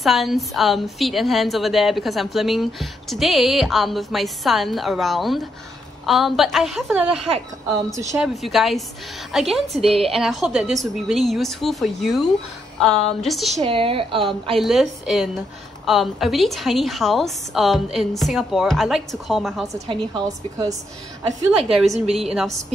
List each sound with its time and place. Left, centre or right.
0.0 s a woman's voice: centre
7.7 s a woman's voice: centre
8.4 s a woman's voice: centre
13.7 s a woman's voice: right
14.6 s a woman's voice: centre
19.7 s a woman's voice: centre
21.7 s a woman's voice: centre